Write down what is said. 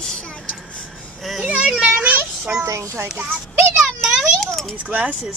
And one thing, try to get these glasses.